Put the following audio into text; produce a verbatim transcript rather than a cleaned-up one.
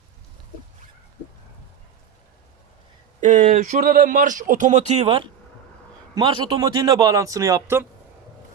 Ee, şurada da marş otomatiği var. Marş otomatiğinin de bağlantısını yaptım.